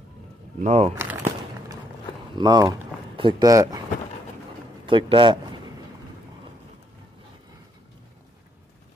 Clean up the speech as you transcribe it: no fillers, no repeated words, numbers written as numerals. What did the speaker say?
No. No. Take that. Take that.